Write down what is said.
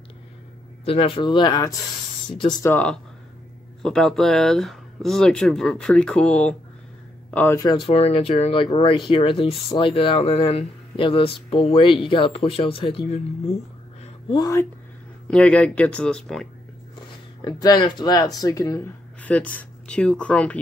Then after that, you just flip out the head. This is actually pretty cool. Transforming engineering, like right here, and then you slide it out, and then you have this, but wait, you gotta push out his head even more. What? Yeah, you gotta get to this point. And then after that, so you can fit two chrome pieces.